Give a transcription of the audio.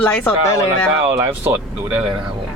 ไลฟ์สดได้เลยนะครับ 9ไลฟ์สดดูได้เลยนะครับผม